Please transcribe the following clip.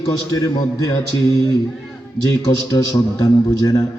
কষ্টের মধ্যে আছি, যে কষ্ট সন্তান বুঝে না।